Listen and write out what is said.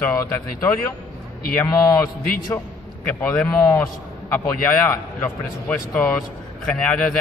Territorio y hemos dicho que Podemos apoyará los presupuestos generales de